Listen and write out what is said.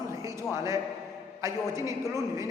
laeq-ir tsawrhaq laer, aqyawf jir ni teulof noeq-ir